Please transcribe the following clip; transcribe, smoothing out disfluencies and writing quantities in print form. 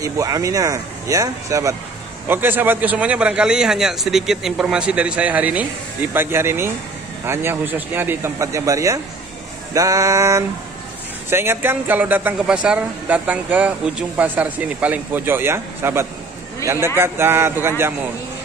Ibu Amina ya, sahabat. Oke sahabatku semuanya, barangkali hanya sedikit informasi dari saya hari ini, di pagi hari ini, hanya khususnya di tempatnya Baria. Dan saya ingatkan kalau datang ke pasar, datang ke ujung pasar sini paling pojok ya, sahabat, yang dekat tukang jamu.